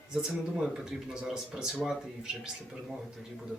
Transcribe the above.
За це не думаю, потрібно зараз працювати, і вже після перемоги тоді буде.